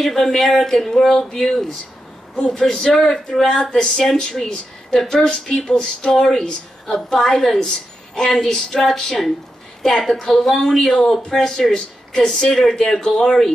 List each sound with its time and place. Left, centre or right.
0.0 s a woman's voice: centre